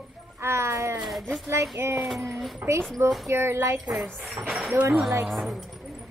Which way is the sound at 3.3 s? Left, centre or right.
Right.